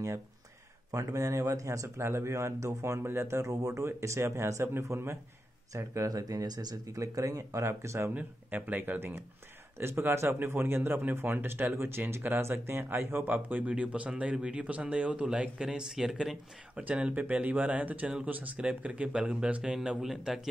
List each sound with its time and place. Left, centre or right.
0.9 s speech: right
6.0 s speech: right
8.1 s speech: right; by 16.8 s centre
16.8 s speech: right; by 20.3 s centre